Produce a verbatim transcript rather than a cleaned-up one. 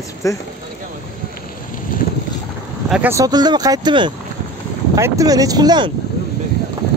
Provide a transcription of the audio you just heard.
Aka sotildimi, qaytdimi? Qaytdimi? Necha puldan?